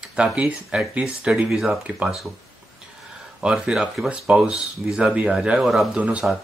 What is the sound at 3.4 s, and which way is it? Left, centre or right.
Speech, centre.